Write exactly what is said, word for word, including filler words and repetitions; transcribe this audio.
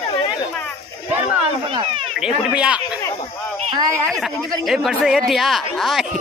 டேய் குட்டி பையா, ஏய் பர்ஸை ஏத்தியா? ஆய்.